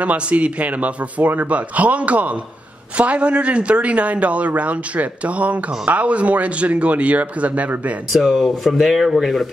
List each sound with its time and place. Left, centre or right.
0.0 s a man's voice: right
8.1 s speech: centre